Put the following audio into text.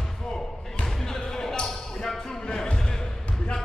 Four. We have two there. We have.